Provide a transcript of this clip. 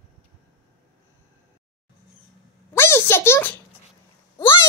Wait a second. Why